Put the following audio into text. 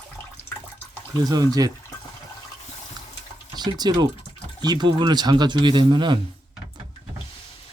그래서 이제 실제로 이 부분을 잠가 주게 되면은.